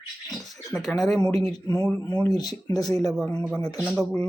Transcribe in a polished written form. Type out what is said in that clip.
இந்த கிணறே மூழ்கிருச்சு. இந்த சைடில் பாருங்க பாருங்கள், தென்னந்தோப்பு.